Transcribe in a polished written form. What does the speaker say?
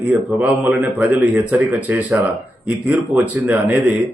ప్రభావం వల్లనే ప్రజలు హెచ్చరిక చేశారా, ఈ తీర్పు వచ్చింది అనేది.